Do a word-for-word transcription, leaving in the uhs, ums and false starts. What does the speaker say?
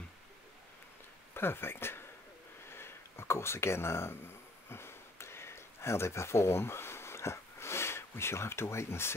Perfect. Of course, again, um, how they perform, we shall have to wait and see.